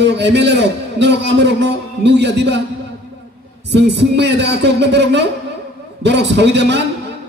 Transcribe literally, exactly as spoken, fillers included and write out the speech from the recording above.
M L A rok norok amorok no nugya diba sing singmaya da akok no borok no borok sawi man.